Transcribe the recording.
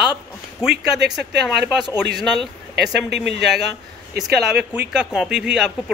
आप क्विक का देख सकते हैं, हमारे पास ओरिजिनल SMD मिल जाएगा। इसके अलावा क्विक का कॉपी भी आपको।